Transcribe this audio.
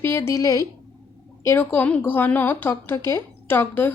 দিলেই এরকম ঘন থকথকে টক দই।